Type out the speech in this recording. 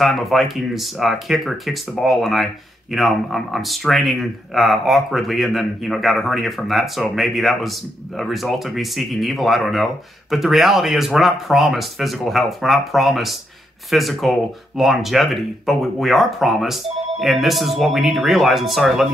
Time a Vikings kicker kicks the ball and I'm straining awkwardly and then, got a hernia from that. So maybe that was a result of me seeking evil. I don't know. But the reality is we're not promised physical health. We're not promised physical longevity, but we are promised, and this is what we need to realize. And sorry, let me